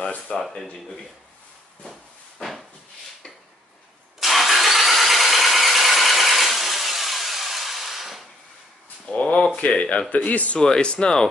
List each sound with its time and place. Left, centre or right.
0.3 s speech: left
4.2 s engine starting: centre
9.0 s a sound: left
9.7 s speech: left
10.6 s speech: left